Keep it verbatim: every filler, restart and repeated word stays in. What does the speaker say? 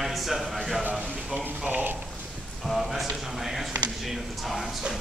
Ninety-seven, I got a phone call, uh, message on my answering machine at the time from